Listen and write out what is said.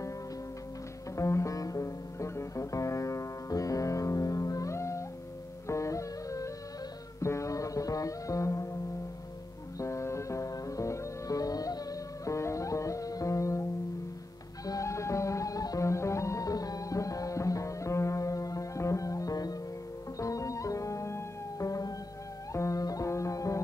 (no speech)